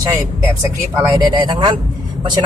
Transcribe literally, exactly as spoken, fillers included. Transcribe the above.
ใช่แบบสคริปต์อะไรใดๆทั้งนั้นเพราะฉะนั้น